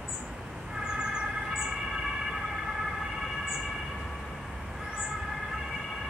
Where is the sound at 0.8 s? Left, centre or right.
Centre.